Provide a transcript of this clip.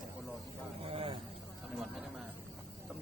คนรอที่บ้าน ตำรวจไม่ได้มา